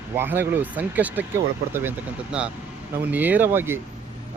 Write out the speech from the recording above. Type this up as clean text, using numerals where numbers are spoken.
ವಾಹನಗಳು ಸಂಕಷ್ಟಕ್ಕೆ ಒಳಪಡ್ತವೆ ಅಂತಕ್ಕಂಥದ್ದನ್ನ ನಾವು ನೇರವಾಗಿ.